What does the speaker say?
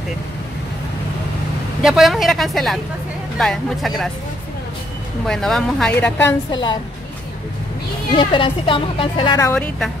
Ya podemos ir a cancelar. Vaya, muchas gracias. Bueno, vamos a ir a cancelar. Mi Esperancita, vamos a cancelar ahorita.